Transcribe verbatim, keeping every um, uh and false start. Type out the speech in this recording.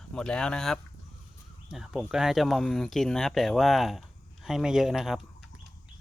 หมดแล้วนะครับ ผมก็ให้เจ้ามอมกินนะครับ แต่ว่าให้ไม่เยอะนะครับ